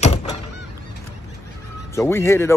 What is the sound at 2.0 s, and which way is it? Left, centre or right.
Speech, centre.